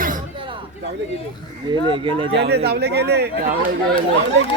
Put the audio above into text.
गेले गेले. गेले, जावले गेले. जावले गेले.